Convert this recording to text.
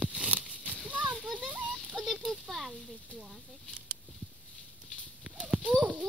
Мам, подивись, куди поперли кози. Ого!